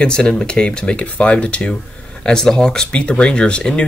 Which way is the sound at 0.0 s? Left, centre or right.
Centre.